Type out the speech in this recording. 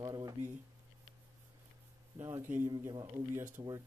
Thought it would be. Now I can't even get my OBS to work.